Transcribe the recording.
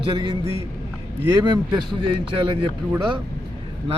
జరిగింది, ఏమేం టెస్టులు చేయించాలని చెప్పి కూడా.